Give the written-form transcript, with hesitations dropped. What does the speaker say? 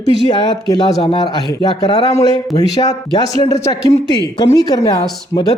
LPG आयात केला जाणार आहे. या करारामुळे भविष्यात गॅस सिलेंडरच्या किमती कमी करण्यास मदत.